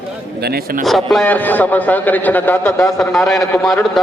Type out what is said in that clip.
గణేష్ అన్న. సప్లయర్స్ సహకరించిన దాత దాసరి నారాయణ కుమారుడు.